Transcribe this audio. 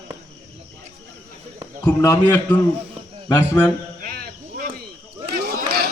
খুব নামি একজন ব্যাটসম্যান।